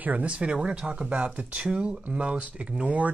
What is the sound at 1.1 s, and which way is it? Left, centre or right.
Speech, right.